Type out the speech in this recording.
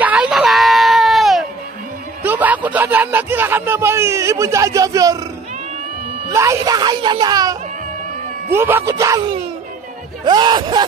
Ilaha illallah. Toubacouta daan na ki nga xam ne mooy Ibou Ndiaye Diofior. La ilaha illallah. Boubacoutta.